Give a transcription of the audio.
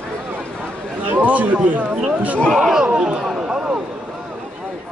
Ина пуши биё, ина пуши.